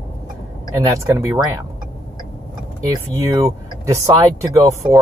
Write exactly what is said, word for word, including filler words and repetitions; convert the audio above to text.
and that's gonna be RAM. If you decide to go for